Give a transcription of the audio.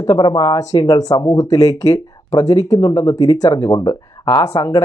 പരമായ ആശയങ്ങൾ സമൂഹത്തിലേക്ക് പ്രചരിക്കുന്നുണ്ടെന്ന് തിരിച്ചറിഞ്ഞുകൊണ്ട് ആ സംഘടന.